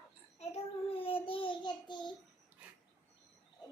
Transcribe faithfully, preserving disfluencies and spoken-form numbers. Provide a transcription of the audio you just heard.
এটা আমি রেডি হয়ে গেছি।